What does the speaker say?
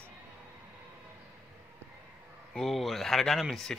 ورجعنا من السيف.